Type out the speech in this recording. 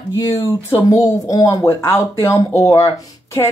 You to move on without them or catch.